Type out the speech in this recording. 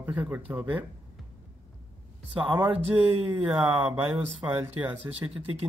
অপেক্ষা করতে হবে। সো আমার যে বায়োস ফাইলটি আছে সেটিতে।